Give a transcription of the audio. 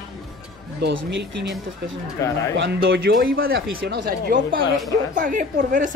2.500 pesos. Caray. Cuando yo iba de aficionado, o sea, yo pagué por ver ese